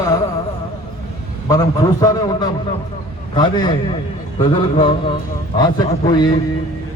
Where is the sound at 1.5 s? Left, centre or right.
Centre.